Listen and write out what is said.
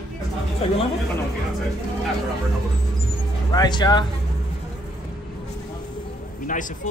So you want? All right, y'all. We nice and full.